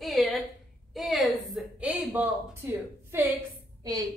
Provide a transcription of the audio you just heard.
It is able to fix a